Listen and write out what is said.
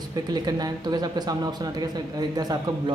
इस पर क्लिक करना है। तो गाइस आपके सामने ऑप्शन आता है गाइस आपका।